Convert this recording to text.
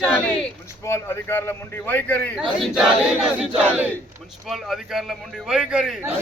Municipal అధికారుల ముండి వైఖరి, municipal అధికారుల ముండి వైఖరి.